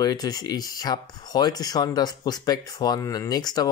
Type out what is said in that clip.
Ich habe heute schon das Prospekt von nächster Woche.